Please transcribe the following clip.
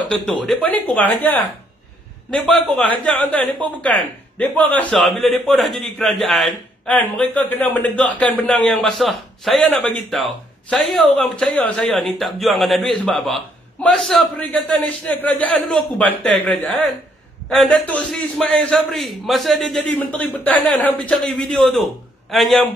Toto. Depa ni kurang ajar. Depa kurang ajar tuan-tuan. Depa bukan. Depa rasa bila depa dah jadi kerajaan, kan, mereka kena menegakkan benang yang basah. Saya nak bagi tahu, saya orang percaya saya ni tak berjuang kerana duit sebab apa? Masa Perikatan Nasional kerajaan dulu aku bantai kerajaan. Kan, Datuk Seri Ismail Sabri, masa dia jadi Menteri Pertahanan, hampir cari video tu. Kan, yang